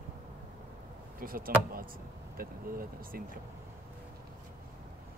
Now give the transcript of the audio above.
Tu sa tam vāc 15. 19 intro.